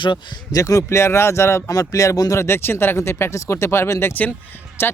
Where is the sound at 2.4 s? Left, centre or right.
Left.